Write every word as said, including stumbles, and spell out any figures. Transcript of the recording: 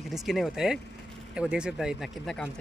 Risky नहीं होता है। देखो देख सकता है इतना कितना काम।